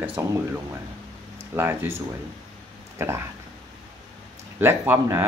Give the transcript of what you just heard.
แต่20,000ลงมา ลายสวยๆ กระดาษ และความหนา